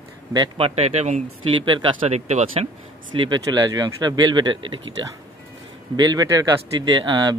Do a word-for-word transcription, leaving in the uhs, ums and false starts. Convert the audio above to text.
Back পার্টটা এটা, এবং স্লিপের কাজটা দেখতে পাচ্ছেন, স্লিপে চলে আসবে অংশটা। বেলভেটের, এটা কিটা বেলভেটের কাজটি।